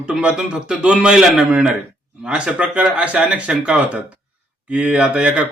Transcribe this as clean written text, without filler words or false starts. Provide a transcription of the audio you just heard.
कुटुंबातून फक्त दोन महिलांना मिळणार आहे. अशा प्रकारे अशा अनेक शंका होतात की आता एका.